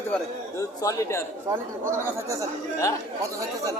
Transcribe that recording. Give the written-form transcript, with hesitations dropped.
পারে? দুধ 6 litre. 6 litre. কত টাকা চাইতেছেন? হ্যাঁ? কত চাইতেছেন?